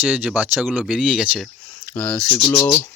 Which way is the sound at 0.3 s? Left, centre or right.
Right.